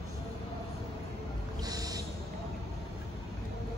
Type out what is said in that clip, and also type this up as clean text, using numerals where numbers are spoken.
(no speech)